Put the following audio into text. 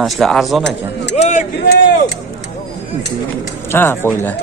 Shular arzon ekan. Ha, qo'ylar.